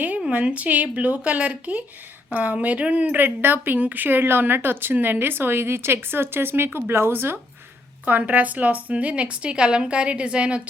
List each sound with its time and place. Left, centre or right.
0.3 s a woman's voice: right
3.2 s speech: right
8.0 s a woman's voice: right